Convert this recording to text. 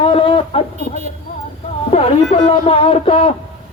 দাঁড়িপাল্লা মার্কা।